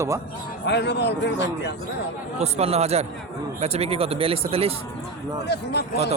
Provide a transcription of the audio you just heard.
বা 55,000। বেচা বিক্রি কত? 42 43? কত?